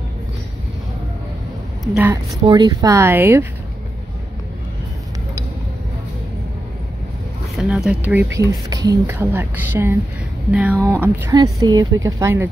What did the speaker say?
That's 45. It's another three-piece King collection. Now I'm trying to see if we can find a